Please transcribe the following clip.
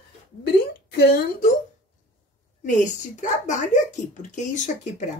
Brincando neste trabalho aqui, porque isso aqui pra